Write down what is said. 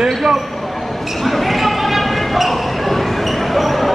There you go.